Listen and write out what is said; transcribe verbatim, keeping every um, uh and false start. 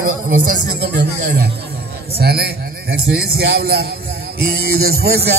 Lo está haciendo mi amiga, mira. ¿Sale? La experiencia habla. Y después de